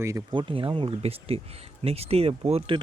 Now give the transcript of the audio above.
இது போட்டிங்கன்னா உங்களுக்கு பெஸ்ட்டு. நெக்ஸ்ட்டு இதை போட்டுட்டு.